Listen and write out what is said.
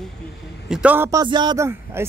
Então, rapaziada, é